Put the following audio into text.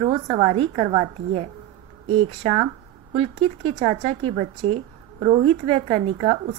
रोज सवारी करवाती है। एक शाम पुलकित के चाचा के बच्चे रोहित व कनिका।